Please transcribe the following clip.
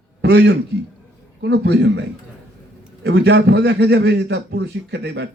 প্রয়োজন কি? কোনো প্রয়োজন নাই। এবং যার ফলে দেখা যাবে যে তার পুরো শিক্ষাটাই ব্যর্থ।